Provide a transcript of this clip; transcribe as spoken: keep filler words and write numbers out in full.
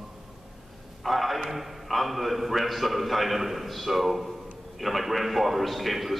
I, I, I'm the grandson of Italian immigrants, so, you know, my grandfathers came to this.